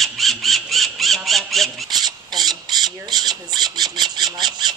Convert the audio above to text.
You got that? Yep. And here, because if you do too much,